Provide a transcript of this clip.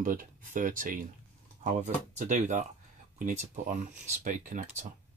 13. However, to do that, we need to put on speed connector.